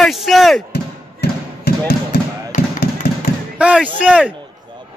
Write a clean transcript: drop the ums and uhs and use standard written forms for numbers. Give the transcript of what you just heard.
AC! AC!